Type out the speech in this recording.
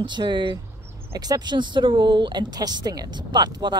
To exceptions to the rule and testing it. But what